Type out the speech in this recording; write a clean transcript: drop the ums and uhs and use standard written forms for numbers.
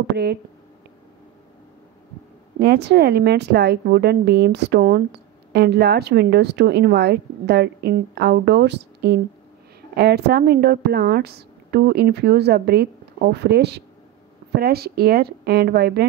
Incorporate natural elements like wooden beams, stones, and large windows to invite the outdoors in. Add some indoor plants to infuse a breath of fresh air and vibrant.